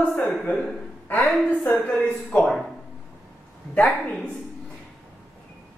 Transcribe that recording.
A circle and the circle is chord. That means